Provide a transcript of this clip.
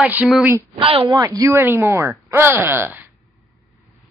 Action movie, I don't want you anymore. Ugh.